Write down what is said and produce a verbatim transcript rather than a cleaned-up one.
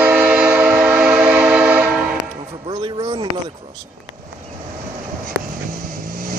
Going for Burley Road and another crossing.